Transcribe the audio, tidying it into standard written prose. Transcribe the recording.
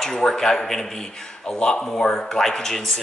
After your workout, you're going to be a lot more glycogen.